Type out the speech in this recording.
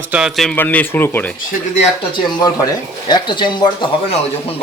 পাঁচটা চেম্বার নিয়ে শুরু করে, সে যদি একটা চেম্বার করে, একটা চেম্বার তো হবে না, ও যখন।